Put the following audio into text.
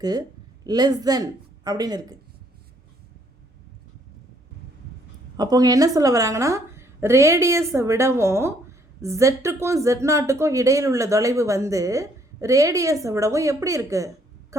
Less than அப்படின்னு இருக்குது. அப்போ அவங்க என்ன சொல்ல வராங்கன்னா, ரேடியஸை விடவும் ஜெட்டுக்கும் ஜெட் நாட்டுக்கும் இடையில் உள்ள தொலைவு வந்து ரேடியஸை விடவும் எப்படி இருக்குது?